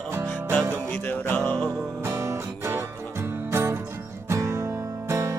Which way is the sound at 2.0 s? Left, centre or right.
Right.